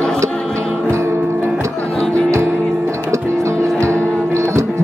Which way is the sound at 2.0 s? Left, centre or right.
Centre.